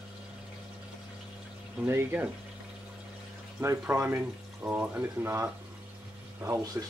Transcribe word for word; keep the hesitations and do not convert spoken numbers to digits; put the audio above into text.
And there you go. No priming or anything like that. The whole system.